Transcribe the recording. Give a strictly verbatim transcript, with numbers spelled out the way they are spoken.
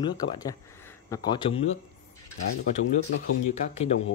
Nước các bạn nhé, nó có chống nước. Đấy, nó có chống nước, nó không như các cái đồng hồ.